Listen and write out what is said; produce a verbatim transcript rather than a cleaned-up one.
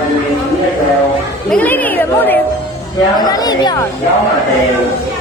မိန်းကလေးတွေမဟုတ်သေးဘူး။ဒါလေးပြော။ ရောင်းပါတယ်။